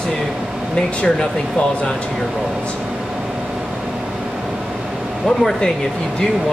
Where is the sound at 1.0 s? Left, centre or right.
Left.